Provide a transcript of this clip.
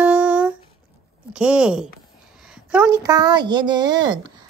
오케이. 그러니까 얘는